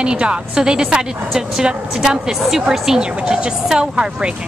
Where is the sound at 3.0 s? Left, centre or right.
Centre.